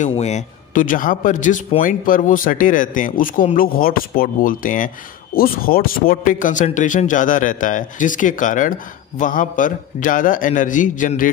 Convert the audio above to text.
हुए हैं, तो जहाँ पर जिस पॉइंट पर वो सटे रहते हैं उसको हम लोग हॉट स्पॉट बोलते हैं। उस हॉट स्पॉट पे कंसंट्रेशन ज़्यादा रहता है, जिसके कारण वहाँ पर ज़्यादा एनर्जी जनरेट।